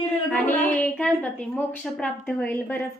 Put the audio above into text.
आणि काय म्हणतात ते, मोक्ष प्राप्त होईल बरंच.